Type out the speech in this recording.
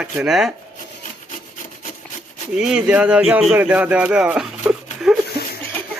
লাগছে না? ই দেওয়া দেওয়া কেমন করে দেওয়া দেওয়া দেওয়া।